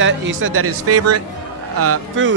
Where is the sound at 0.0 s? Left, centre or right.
Right.